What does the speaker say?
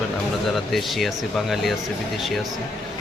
আমরা যারা দেশি আছি, বাঙালি আছি, বিদেশি আছি।